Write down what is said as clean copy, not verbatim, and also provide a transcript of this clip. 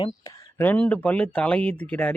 ரெண்டு பல்லு தலையீத்து கிடாரி.